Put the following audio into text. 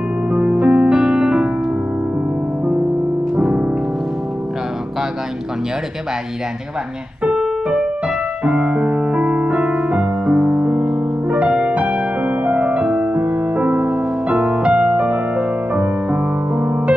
Rồi coi coi còn nhớ được cái bài gì đàn cho các bạn nghe.